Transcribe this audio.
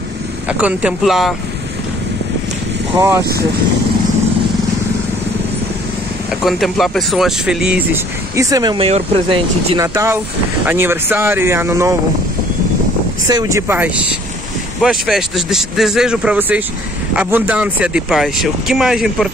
A contemplar rochas, a contemplar pessoas felizes. Isso é meu maior presente de Natal, aniversário e Ano Novo. Céu de paz. Boas festas. Desejo para vocês abundância de paz. O que mais importante.